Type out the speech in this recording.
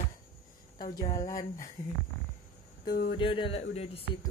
Tahu jalan. Tuh dia udah di situ.